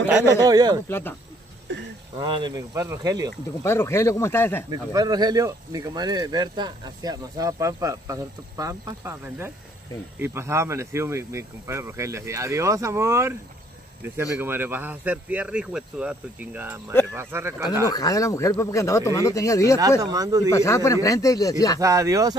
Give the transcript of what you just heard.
Ando todavía. Plata. Ah, de mi compadre Rogelio. ¿Tu compadre Rogelio, cómo está ese? Mi compadre Rogelio, mi comadre Berta, amasaba pan para hacer tu pan para vender. Sí. Y pasaba amanecido mi compadre Rogelio así, adiós, amor. Decía mi comadre, vas a hacer tierra, hijo de tu chingada madre, vas a recalar. Estaba enojada la mujer pues, porque andaba tomando, tenía días, pues. Tomando y pasaba por enfrente y le decía, y pasaba, adiós,